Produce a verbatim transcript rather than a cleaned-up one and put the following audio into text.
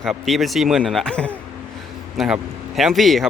ครับตีเป็นสี่หมื่นนั่นแหละ นะครับแถมฟรีครับ